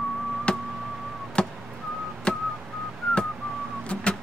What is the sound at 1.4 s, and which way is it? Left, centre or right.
Chop, left.